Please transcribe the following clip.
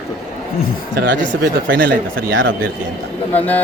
Sir, ರಾಜ್ಯಸಭೆದು final ಆಯ್ತಾ sir? ಯಾರು ಅಭ್ಯರ್ಥಿ ಅಂತ? ನನ್ನ.